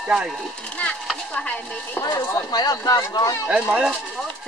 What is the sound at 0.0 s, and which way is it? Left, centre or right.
Speech, centre.